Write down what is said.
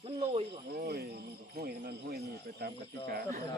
มันลอยบ่ โอ้ย มันก็ห้อยนั่นห้อยนี่ไปตามกติกา